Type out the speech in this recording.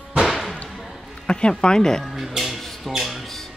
I can't find it. Maybe those stores.